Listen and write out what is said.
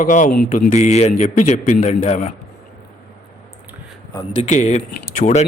ఉంటుంది అని చెప్పిందండి ఆమె. అందుకే చూడండి.